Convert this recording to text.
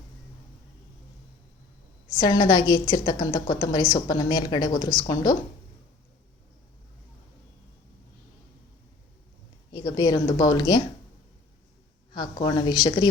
ಸಣ್ಣದಾಗಿ ಹೆಚ್ಚಿರ್ತಕ್ಕಂಥ ಕೊತ್ತಂಬರಿ ಸೊಪ್ಪನ್ನು ಮೇಲ್ಗಡೆ ಉದುರಿಸ್ಕೊಂಡು ಈಗ ಬೇರೊಂದು ಬೌಲ್ಗೆ ಹಾಕೋಣ ವೀಕ್ಷಕರು.